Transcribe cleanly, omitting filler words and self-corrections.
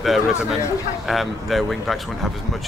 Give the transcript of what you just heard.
Their rhythm and their wing backs wouldn't have as much.